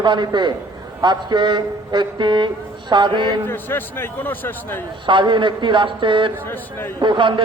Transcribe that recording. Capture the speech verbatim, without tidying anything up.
মেহরবানিতে আজকে একটি স্বাধীন শেষ নেই, কোনো শেষ নেই, স্বাধীন একটি রাষ্ট্রের শেষ নেই। ভূখণ্ডে।